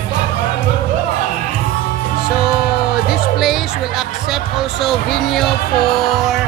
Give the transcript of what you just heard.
So this place will accept also venue for